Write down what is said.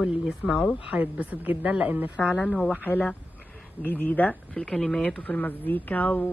اللي يسمعه هيتبسط جدا، لأن فعلا هو حالة جديدة في الكلمات وفي المزيكا.